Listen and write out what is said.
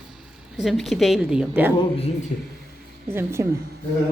Bizimki değil diyor değil mi? O bizimki. Bizimki mi?